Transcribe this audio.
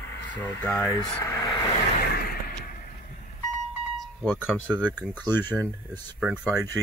So guys, what comes to the conclusion is Sprint 5G